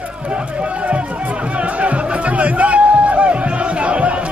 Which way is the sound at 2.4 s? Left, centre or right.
Right.